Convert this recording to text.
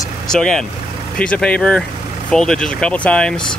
So again, piece of paper, folded just a couple times.